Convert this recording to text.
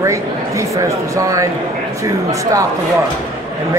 Great defense designed to stop the run and